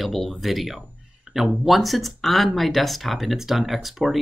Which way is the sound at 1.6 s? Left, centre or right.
Centre.